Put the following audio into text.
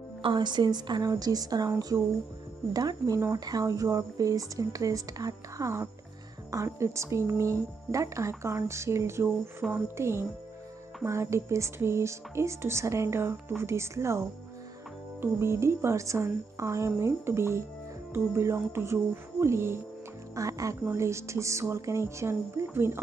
I sense energies around you that may not have your best interest at heart, and it's been me that I can't shield you from them. My deepest wish is to surrender to this love, to be the person I am meant to be, to belong to you fully. I acknowledge this soul connection between